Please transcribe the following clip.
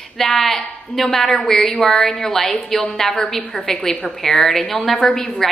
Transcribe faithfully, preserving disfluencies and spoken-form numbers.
That no matter where you are in your life, you'll never be perfectly prepared and you'll never be ready.